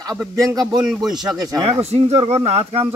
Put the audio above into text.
अब बेङ्का बोन बोइसकेछ। यहाँको सिङचर गर्न हात काम।